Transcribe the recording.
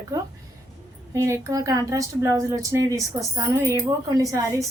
నేను ఎక్కువ కాంట్రాస్ట్ బ్లౌజులు వచ్చినవి తీసుకొస్తాను. ఏవో కొన్ని శారీస్.